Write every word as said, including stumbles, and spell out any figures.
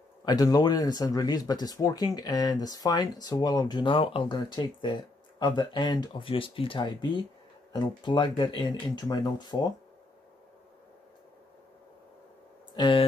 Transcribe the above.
I downloaded it and it's unreleased, but it's working and it's fine. So what I'll do now, I'm gonna take the other end of U S B type B and I'll plug that in into my Note four. And